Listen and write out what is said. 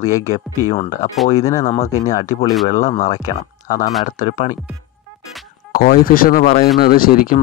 ഗപ്പിയും ഉണ്ട്. അപ്പോൾ ഇതിനെ നമുക്കിനി അടിപൊളി വെള്ളം നിറയ്ക്കണം. അതാണ് അടുത്തൊരു പണി. കോയി ഫിഷ് എന്ന് പറയുന്നത് ശരിക്കും